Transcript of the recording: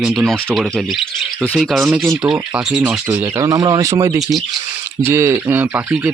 কিন্তু নষ্ট করে ফেলি। তো সেই কারণে কিন্তু পাখি নষ্ট হয়ে যায়। কারণ আমরা অনেক সময় দেখি যে পাখিকে।